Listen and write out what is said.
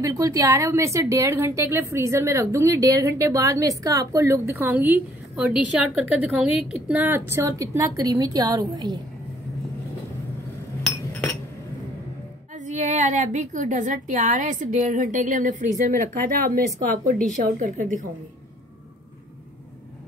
बिल्कुल तैयार है। मैं इसे 1.5 घंटे के लिए फ्रीज़र में रख दूंगी। 1.5 घंटे बाद मैं इसका आपको लुक दिखाऊंगी और डिश आउट कर कर दिखाऊंगी कितना अच्छा और कितना क्रीमी तैयार हुआ है ये। ये है अरेबिक डेजर्ट तैयार है। इसे 1.5 घंटे के लिए हमने फ्रीज़र में रखा था। अब मैं इसको आपको डिश आउट कर कर दिखाऊंगी।